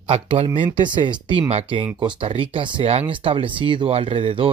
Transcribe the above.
Actualmente se estima que en Costa Rica se han establecido alrededor